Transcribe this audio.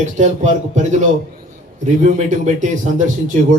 Textile park పరిధిలో review meeting పెట్టి సందర్శించి కూడా.